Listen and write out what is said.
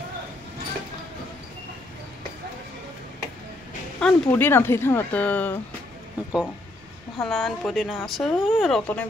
Ani pudina thwi thangkha to ko. Hala ani pudina aswk rok tonwi.